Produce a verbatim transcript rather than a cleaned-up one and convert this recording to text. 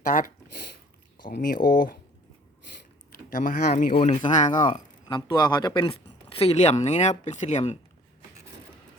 ตาร์ท ของมีโอ ยามาฮ่ามีโอหนึ่งสองห้าก็ลำตัวเขาจะเป็นสี่เหลี่ยมอย่างนี้นะครับ เป็นสี่เหลี่ยม